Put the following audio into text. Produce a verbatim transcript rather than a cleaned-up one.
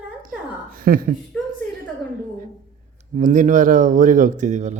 ಅಂತ ಇಷ್ಟೊಂದು ಸೀರೆ ತಗೊಂಡು. ಮುಂದಿನ ವಾರ ಊರಿಗೆ ಹೋಗ್ತಿದ್ದೀವಲ್ಲ.